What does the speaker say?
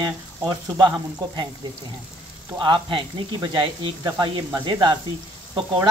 हैं और सुबह हम उनको फेंक देते हैं। तो आप फेंकने की बजाय एक दफ़ा ये मज़ेदार सी पकौड़ा।